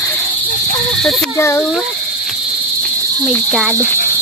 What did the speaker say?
Let's go. Oh my God.